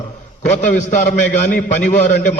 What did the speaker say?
కోత విస్తారమే గాని పనివారు అంటే.